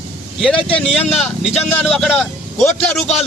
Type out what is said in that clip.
ఏదైతే నిజంగా నువ్వు అక్కడ కోట్ల రూపాయలు.